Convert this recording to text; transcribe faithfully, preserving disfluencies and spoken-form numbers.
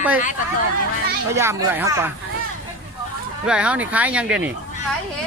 ไป พยายามเมื่อยเฮาก่อน เมื่อยเฮานี่ขายหยังเดี๋ยวนี้ ขายเห็ด.